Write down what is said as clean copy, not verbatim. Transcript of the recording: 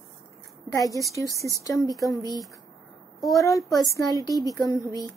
Digestive system become weak. Overall personality become weak.